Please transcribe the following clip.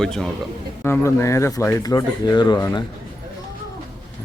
ചോദിച്ചു നോക്കാം. നമ്മൾ നേരെ ഫ്ലൈറ്റിലോട്ട് കയറുവാണ്.